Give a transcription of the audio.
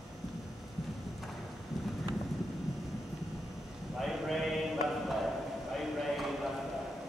Right rein, left leg. Right rein, left leg.